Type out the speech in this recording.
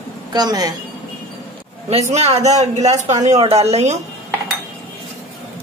कम है। मैं इसमें आधा गिलास पानी और डाल रही हूँ।